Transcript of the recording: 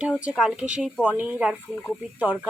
এটা হচ্ছে কালকে সেই পনির আর ফুলকপির তরকারি।